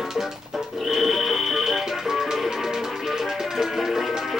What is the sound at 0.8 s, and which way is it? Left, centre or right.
Music, centre.